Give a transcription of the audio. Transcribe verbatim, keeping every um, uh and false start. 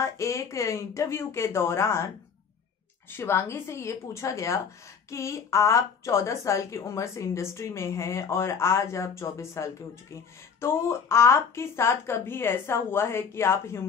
एक इंटरव्यू के दौरान शिवांगी से ये पूछा गया कि आप चौदह साल की उम्र से इंडस्ट्री में हैं और आज आप चौबीस साल के हो चुकी हैं, तो आपके साथ कभी ऐसा हुआ है कि आप।